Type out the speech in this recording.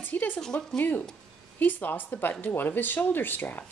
He doesn't look new. He's lost the button to one of his shoulder straps.